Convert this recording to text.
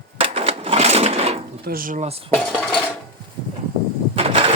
To też żelastwo.